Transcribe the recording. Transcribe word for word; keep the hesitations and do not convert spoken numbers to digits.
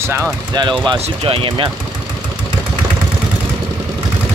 Sáu, Zalo bao ship cho anh em nhé.